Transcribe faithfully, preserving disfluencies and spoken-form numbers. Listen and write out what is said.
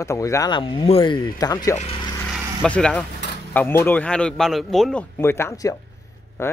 Tổng giá là mười tám triệu. Bác xứng đáng không? À, một đôi, hai đôi, ba đôi, bốn đôi, mười tám triệu. Đấy.